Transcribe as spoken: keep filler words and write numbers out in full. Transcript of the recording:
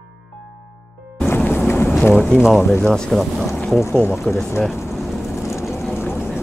もう今は珍しくなった方向幕ですね。